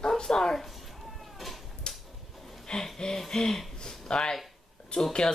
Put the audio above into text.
I'm sorry. Alright, 2 kills.